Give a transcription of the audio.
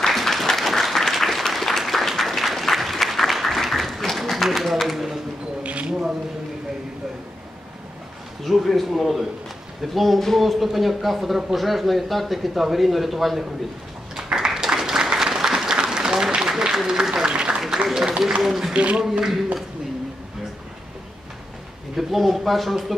І тут неправильно надруковано, ну але вже нехай, вітаю. Служу українському народові. Дипломом другого ступеня кафедра пожежної тактики та аварійно-рятувальних робіт. Пане професоре, вітаю. Сердечно вам здоров'я і натхнення. І дипломом першого ступеня.